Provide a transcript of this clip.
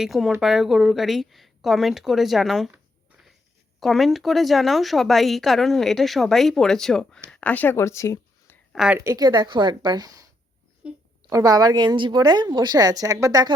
এই কুমোরপাড়ার গরুর গাড়ি কমেন্ট করে জানাও, কমেন্ট করে জানাও সবাই, কারণ এটা সবাই পড়েছো আশা করছি। আর একে দেখো একবার, ওর বাবার গেঞ্জি পরে বসে আছে, একবার দেখা।